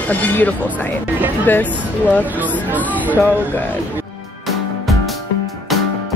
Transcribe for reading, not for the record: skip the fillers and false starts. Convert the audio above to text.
A beautiful sight. This looks so good.